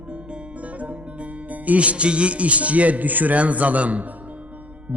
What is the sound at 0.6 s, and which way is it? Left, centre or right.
Music, right.